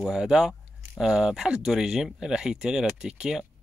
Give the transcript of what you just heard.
هذا بحال ال d'origine، الا حيدتي غير هاد ال ticket.